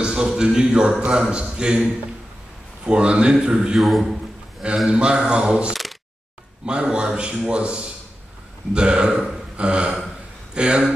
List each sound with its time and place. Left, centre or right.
0.0 s a man's voice: centre
3.8 s a sound: centre
4.8 s a man's voice: centre